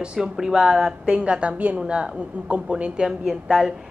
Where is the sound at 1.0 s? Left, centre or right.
Right.